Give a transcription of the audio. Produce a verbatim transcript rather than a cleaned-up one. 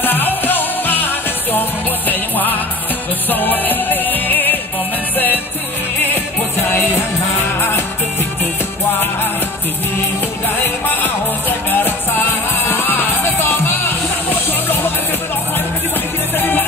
หนาวเข้ามานั้นจองหัวใจยังว่างก็โสดอีหลี บ่แม่นเศรษฐีหัวใจห่างหาทุกสิ่งทุกความที่มีผู้ใดมาเอาใจไปรักษา ไม่ต่อมา ชอบร้องไห้ไปร้องไห้ไปที่ไปที่ที่